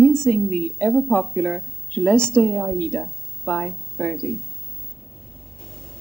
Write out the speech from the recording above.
He'll sing the ever-popular Celeste Aida by Verdi.